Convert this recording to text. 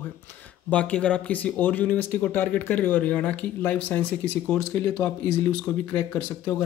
है। बाकी अगर आप किसी और यूनिवर्सिटी को टारगेट कर रहे हो हरियाणा की लाइफ साइंस के किसी कोर्स के लिए, तो आप इजीली उसको भी क्रैक कर सकते हो अगर।